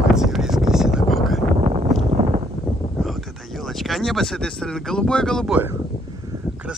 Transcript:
Еврейская синагога. А вот эта елочка. А небо с этой стороны голубое-голубое.